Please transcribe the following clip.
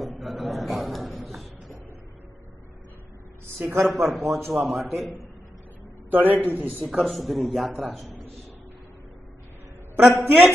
શિખર પર પહોંચવા માટે તળેટીથી શિખર સુધીની યાત્રા જોઈએ છે. પ્રત્યેક.